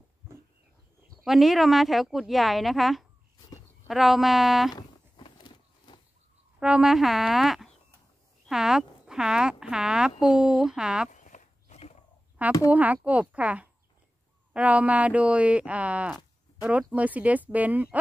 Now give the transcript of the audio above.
วันนี้เรามาแถวกุดใหญ่นะคะ เรามา หาปูหากบค่ะ เรามาโดย รถ Mercedes-Benz